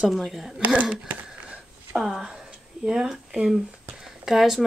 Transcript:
Something like that. Yeah, and guys, my